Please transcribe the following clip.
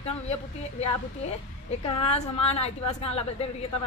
ව්‍යාපෘතියේ එක හා සමාන අයිතිවාසිකම් ලබා දෙන රිය තමයි.